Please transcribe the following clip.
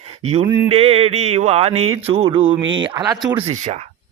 యుండేడి వాని చూడుమి. అలా చూడు శిష్య.